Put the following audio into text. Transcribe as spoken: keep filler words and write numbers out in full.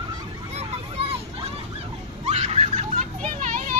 我们进来。